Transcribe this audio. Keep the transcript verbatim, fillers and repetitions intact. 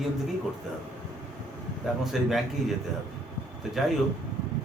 থেকেই করতে হবে। এখন সেই ব্যাংকেই যেতে হবে। তো যাই হোক।